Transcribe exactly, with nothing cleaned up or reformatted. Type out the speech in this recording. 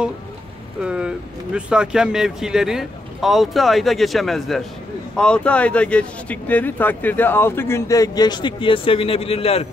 E, müstahkem mevkileri altı ayda geçemezler. altı ayda geçtikleri takdirde altı günde geçtik diye sevinebilirler.